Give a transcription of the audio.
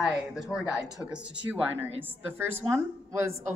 The tour guide took us to two wineries. The first one was a